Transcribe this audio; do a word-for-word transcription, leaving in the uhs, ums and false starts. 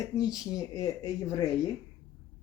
Етнічні е, євреї.